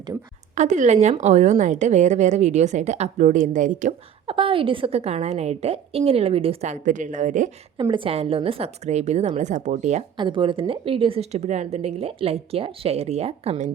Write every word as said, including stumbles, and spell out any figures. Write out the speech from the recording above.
പറ്റും. അതിലെല്ലാം ഞാൻ ഓരോന്നായിട്ട് വേറെ വേറെ വീഡിയോസായിട്ട് അപ്ലോഡ് ചെയ്യുന്നതായിരിക്കും. അപ്പോൾ ആ വീഡിയോസൊക്കെ കാണാനായിട്ട് ഇങ്ങനെയുള്ള വീഡിയോസ് താല്പര്യമുള്ളവർ നമ്മുടെ ചാനലൊന്ന് സബ്സ്ക്രൈബ് ചെയ്ത് നമ്മളെ സപ്പോർട്ട് ചെയ്യുക. അതുപോലെ തന്നെ വീഡിയോസ് ഇഷ്ടപ്പെടുകയാണെന്നുണ്ടെങ്കിൽ ലൈക്ക് ചെയ്യുക, ഷെയർ ചെയ്യുക, കമൻറ്റ്.